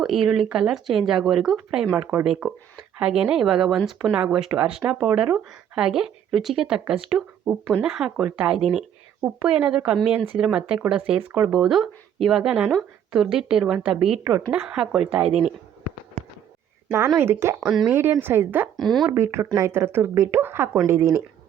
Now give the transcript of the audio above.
ಈರುಳ್ಳಿ colour change ಆಗೋವರೆಗೂ fry ಮಾಡ್ಕೊಳ್ಬೇಕು. ಹಾಗೆಯೇ ಇವಾಗ 1 ಸ್ಪೂನ್ ಆಗುವಷ್ಟು ಅರಿಶಿನ ಪೌಡರು, ಹಾಗೆ ರುಚಿಗೆ ತಕ್ಕಷ್ಟು ಉಪ್ಪನ್ನು ಹಾಕ್ಕೊಳ್ತಾ ಇದ್ದೀನಿ. ಉಪ್ಪು ಏನಾದರೂ ಕಮ್ಮಿ ಅನಿಸಿದರೆ ಮತ್ತೆ ಕೂಡ ಸೇರಿಸ್ಕೊಳ್ಬೋದು. ಇವಾಗ ನಾನು ತುರಿದಿಟ್ಟಿರುವಂಥ ಬೀಟ್ರೋಟ್ನ ಹಾಕ್ಕೊಳ್ತಾ ಇದ್ದೀನಿ. ನಾನು ಇದಕ್ಕೆ ಒಂದು ಮೀಡಿಯಮ್ ಸೈಜ್ದ 3 ಬೀಟ್ರೋಟ್ನ ಈ ಥರ ತುರಿದ್ಬಿಟ್ಟು ಹಾಕ್ಕೊಂಡಿದ್ದೀನಿ.